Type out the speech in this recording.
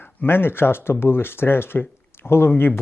У мене часто були стреси, головні.